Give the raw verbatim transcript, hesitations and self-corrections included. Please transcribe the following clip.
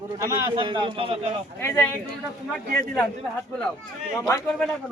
এই যে এই গরুটা তোমাকে দিয়ে দিলাম, তুমি হাত বোলাও, ভয় করবে না।